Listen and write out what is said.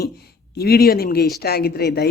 ಈ ವಿಡಿಯೋ ನಿಮಗೆ ಇಷ್ಟ ಆಗಿದ್ದರೆ.